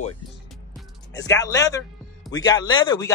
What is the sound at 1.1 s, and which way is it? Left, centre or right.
Speech, centre.